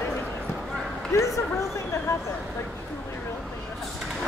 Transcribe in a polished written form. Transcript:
This is a real thing that happened. Like, truly real thing that happened.